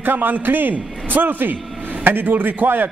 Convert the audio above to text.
Become unclean, filthy, and it will require